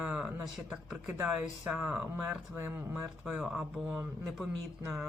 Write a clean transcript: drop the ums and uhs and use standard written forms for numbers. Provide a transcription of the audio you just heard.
Наче так прикидаюся мертвим, мертвою або непомітною.